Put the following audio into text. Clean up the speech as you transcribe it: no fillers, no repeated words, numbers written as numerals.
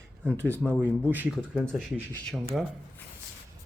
Tu jest mały imbusik, odkręca się i się ściąga.